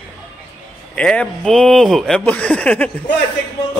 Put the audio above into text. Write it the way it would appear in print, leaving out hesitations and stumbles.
É burro, é burro.